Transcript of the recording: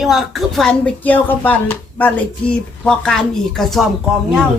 ว่าคือฝันไปเกี่ยวกับบ้านเลขที่พอการอีกกระซ่อมกองเงา